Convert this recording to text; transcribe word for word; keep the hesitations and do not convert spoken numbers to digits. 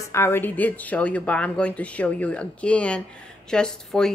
I already did show you, but I'm going to show you again just for you.